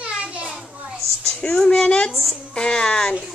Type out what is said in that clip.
It's 2 minutes and